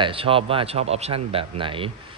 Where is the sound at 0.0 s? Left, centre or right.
Centre.